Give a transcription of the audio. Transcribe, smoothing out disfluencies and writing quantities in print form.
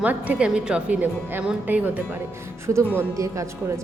তোমার থেকে আমি ট্রফি নেব, এমনটাই হতে পারে। শুধু মন দিয়ে কাজ করে।